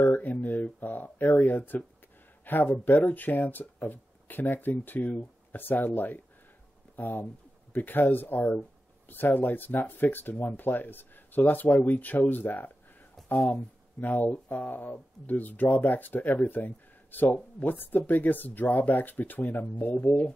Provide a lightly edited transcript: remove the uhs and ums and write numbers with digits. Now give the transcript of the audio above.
In the area to have a better chance of connecting to a satellite because our satellite's not fixed in one place. So that's why we chose that. Now, there's drawbacks to everything. So what's the biggest drawbacks between a mobile